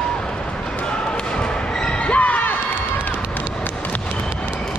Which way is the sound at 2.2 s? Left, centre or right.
Left.